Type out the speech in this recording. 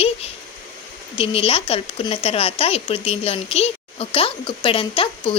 దీన్ని ఇలా కలుపుకున్న తర్వాత ఇప్పుడు దీనిలోనికి ఒక గుప్పెడంత.